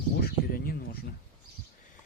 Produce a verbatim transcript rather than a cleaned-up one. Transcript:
О, шкіряні ножни.